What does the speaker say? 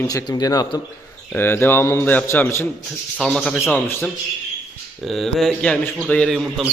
Çektim diye ne yaptım? Devamını da yapacağım için salma kafesi almıştım. Ve gelmiş burada yere yumurtlamış.